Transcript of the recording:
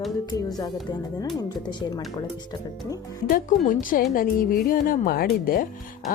ಯಾವುದಕ್ಕೆ ಯೂಸ್ ಆಗುತ್ತೆ ಅನ್ನೋದನ್ನು ನಿಮ್ಮ ಜೊತೆ ಶೇರ್ ಮಾಡ್ಕೊಳ್ಳೋಕೆ ಇಷ್ಟಪಡ್ತೀನಿ. ಇದಕ್ಕೂ ಮುಂಚೆ ನಾನು ಈ ವಿಡಿಯೋನ ಮಾಡಿದ್ದೆ.